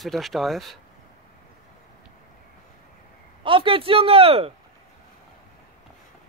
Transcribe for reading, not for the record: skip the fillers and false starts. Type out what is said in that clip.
Wieder steif. Auf geht's, Junge!